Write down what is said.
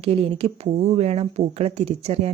എനിക്ക് പൂവ് വേണം, പൂക്കളെ തിരിച്ചറിയാൻ.